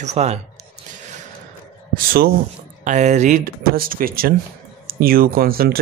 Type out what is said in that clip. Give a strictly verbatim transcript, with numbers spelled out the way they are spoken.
Five. So I read first question. You concentrate.